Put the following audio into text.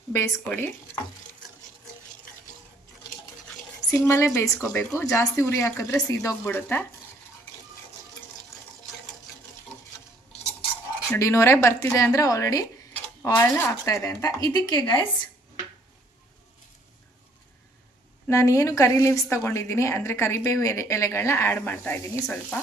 ಬೇಯಿಸ್ಕೊಳ್ಳಿ. ಸಿಮ್ಮಲ್ಲೇ ಬೇಯಿಸ್ಕೋಬೇಕು, ಜಾಸ್ತಿ ಉರಿ ಹಾಕಿದ್ರೆ ಸೀದೋಗ್ಬಿಡುತ್ತೆ. ನೋಡಿ, ನೊರೆ ಬರ್ತಿದೆ ಅಂದರೆ ಆಲ್ರೆಡಿ ಆಯಿಲ್ ಆಗ್ತಾ ಇದೆ ಅಂತ. ಇದಕ್ಕೆ ಗೈಸ್ ನಾನೇನು ಕರಿ ಲೀವ್ಸ್ ತೊಗೊಂಡಿದ್ದೀನಿ, ಅಂದರೆ ಕರಿಬೇವು ಎಲೆಗಳನ್ನ ಆ್ಯಡ್ ಮಾಡ್ತಾ ಇದ್ದೀನಿ ಸ್ವಲ್ಪ.